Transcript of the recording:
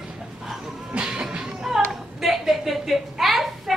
De